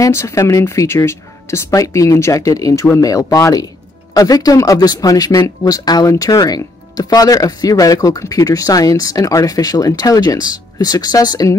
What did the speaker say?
Transfeminine features despite being injected into a male body. A victim of this punishment was Alan Turing, the father of theoretical computer science and artificial intelligence, whose success in